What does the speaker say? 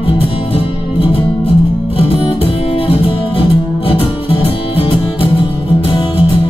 (no speech)